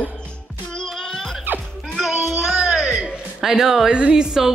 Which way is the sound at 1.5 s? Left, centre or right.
Right.